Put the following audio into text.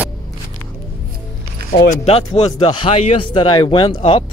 Oh, and that was the highest that I went up.